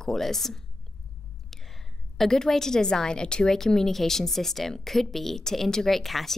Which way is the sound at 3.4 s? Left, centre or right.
Centre.